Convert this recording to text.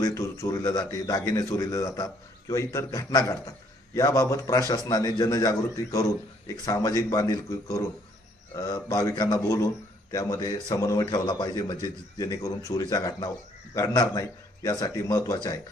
चोरीला जाते, दागिने चोरीला जातात किंवा इतर घटना घडतात. याबाबत प्रशासनाने जनजागृती करून एक सामाजिक बांधिलकी करून भाविकांना बोलून त्यामध्ये समन्वय ठेवला पाहिजे, म्हणजे जेणेकरून चोरीच्या घटना घडणार नाही, यासाठी महत्त्वाचे आहे.